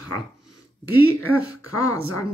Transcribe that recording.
Aha. GFK St.